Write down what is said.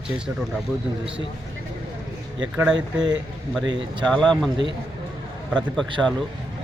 చేసినటువంటి అభివృద్ధిని చూసి ఎక్కడైతే మరి చాలామంది ప్రతిపక్షాలు